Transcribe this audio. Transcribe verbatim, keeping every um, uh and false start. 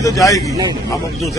तो जाएगी, हम अब दूसरे।